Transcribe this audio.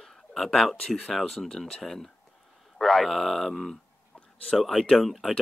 About 2010. Right. So I don't